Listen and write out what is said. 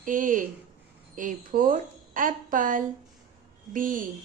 A. A for apple. B.